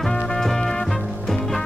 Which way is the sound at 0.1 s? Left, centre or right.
Centre.